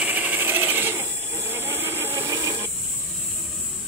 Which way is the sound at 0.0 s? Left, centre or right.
Right.